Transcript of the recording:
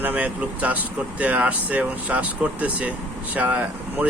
নামে এক লোক চাষ করতে আসছে এবং চাষ করতেছে। মরিচ।